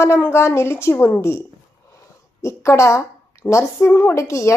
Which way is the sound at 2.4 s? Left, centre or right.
Left.